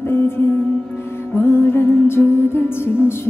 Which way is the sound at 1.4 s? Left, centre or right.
Left.